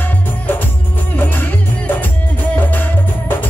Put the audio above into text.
तू ही।